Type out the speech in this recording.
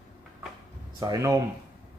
สายนม